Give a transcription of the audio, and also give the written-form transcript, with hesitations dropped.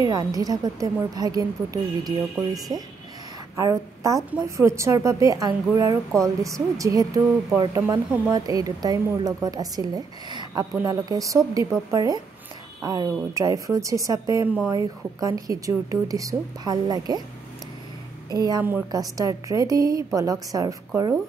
ৰান্ধি থাকোঁতে মোৰ ভাগিন পুতুৰ ভিডিঅ' কৰিছে আৰু তাত মই ফ্ৰুটছৰ বাবে আঙুৰ আৰু কল দিছোঁ, যিহেতু বৰ্তমান সময়ত এই দুটাই মোৰ লগত আছিলে। আপোনালোকে চব দিব পাৰে। আৰু ড্ৰাই ফ্ৰুটছ হিচাপে মই শুকান সিজুৰটো দিছোঁ, ভাল লাগে। এয়া মোৰ কাষ্টাৰ্ড ৰেডি, বলক ছাৰ্ভ কৰোঁ।